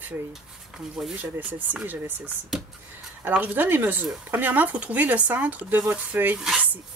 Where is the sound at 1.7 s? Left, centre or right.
Right.